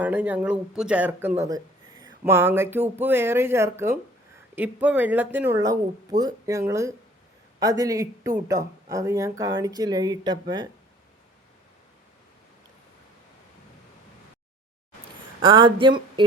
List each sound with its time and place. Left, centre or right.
0.0 s speech: centre
15.4 s speech: right